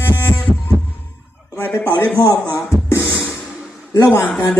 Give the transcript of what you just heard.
ทำไมไปเป่าเรียกพ่อมึงเหรอ ระหว่างการ